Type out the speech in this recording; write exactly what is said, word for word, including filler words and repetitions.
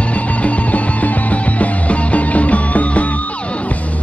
(no speech)